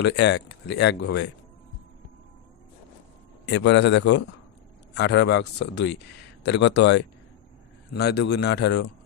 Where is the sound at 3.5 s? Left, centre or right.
Left.